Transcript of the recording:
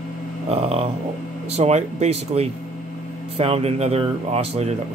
So I basically found another oscillator that was